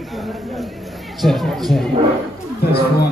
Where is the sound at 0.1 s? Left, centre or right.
Centre.